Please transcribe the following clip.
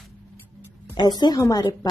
ऐसे हमारे